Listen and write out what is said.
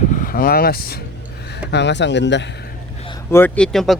Ang angas. Angas, ang ganda. Worth it yung pag